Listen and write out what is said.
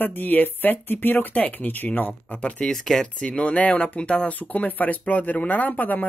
Di effetti pirotecnici, no, a parte gli scherzi, non è una puntata su come far esplodere una lampada, ma